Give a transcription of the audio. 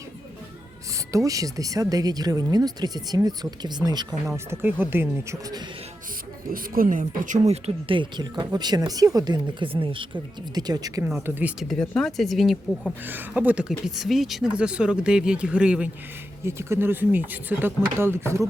169 гривень, мінус 37% знижка на ось такий годинничок з конем. Причому їх тут декілька. Взагалі на всі годинники знижки в дитячу кімнату 219 з Вінні-Пухом, або такий підсвічник за 49 гривень. Я тільки не розумію, чи це так металик зроблений.